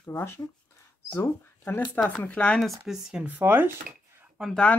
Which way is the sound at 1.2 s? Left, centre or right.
Left.